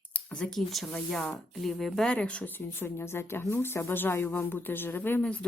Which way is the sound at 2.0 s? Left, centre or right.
Centre.